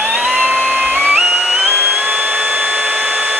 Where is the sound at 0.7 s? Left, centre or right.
Right.